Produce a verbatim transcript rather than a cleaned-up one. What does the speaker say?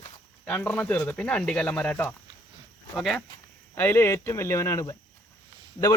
രണ്ടെണ്ണം ചെറുത്, പിന്നെ അണ്ടിക്കല്ലന്മാരാട്ടോ. ഓക്കെ, അതിൽ ഏറ്റവും വലിയവനാണ് ഇവൻ. ഇത്.